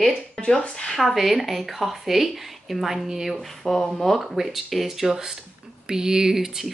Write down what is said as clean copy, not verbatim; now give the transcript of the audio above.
Just having a coffee in my new fall mug, which is just beautiful.